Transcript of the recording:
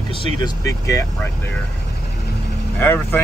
You can see this big gap right there. Everything.